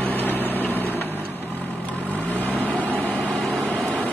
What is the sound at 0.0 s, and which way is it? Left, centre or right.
Vehicle, left.